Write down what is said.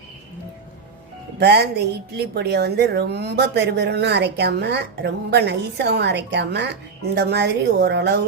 இப்போ இந்த இட்லி பொடியை வந்து ரொம்ப பெருபெருன்னு அரைக்காமல், ரொம்ப நைஸாகவும் அரைக்காமல் இந்த மாதிரி ஓரளவு.